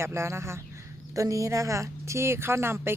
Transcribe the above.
บแล้วนะคะ ตัวนี้นะคะที่เขานำไป